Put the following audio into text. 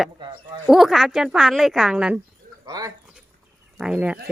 โอ้ ขาวจันพานเลยข้างนั้น ไป ไปแล้ว